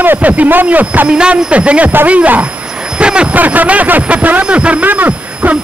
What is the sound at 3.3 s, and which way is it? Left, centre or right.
A man's voice, right.